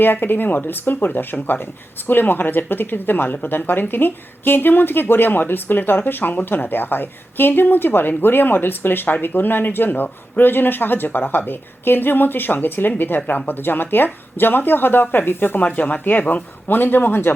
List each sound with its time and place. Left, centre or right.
0.0 s speech: left
15.6 s speech: left